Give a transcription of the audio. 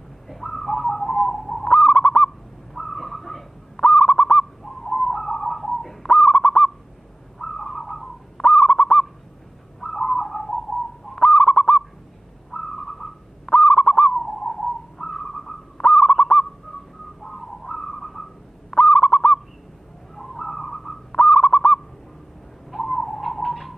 (no speech)